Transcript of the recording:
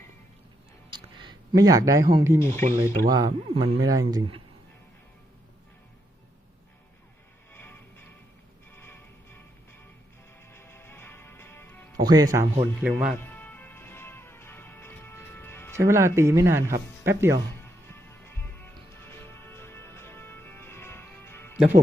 ไม่อยากได้ห้องที่มีคนเลยแต่ว่ามันไม่ได้จริงๆ โอเค3คนเร็วมาก ใช้เวลาตีไม่นานครับแป๊บเดียว เดี๋ยวผม